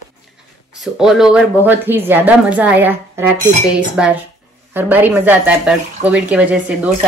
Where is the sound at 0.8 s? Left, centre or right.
Centre.